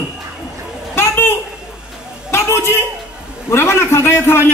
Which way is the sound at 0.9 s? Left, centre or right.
Left.